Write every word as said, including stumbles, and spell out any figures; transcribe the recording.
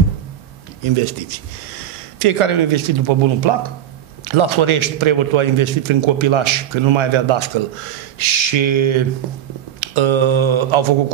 Investiții. Fiecare a investit după bunul plac. La Florești, preotul a investit în copilași, că nu mai avea dascăl, și uh, au făcut.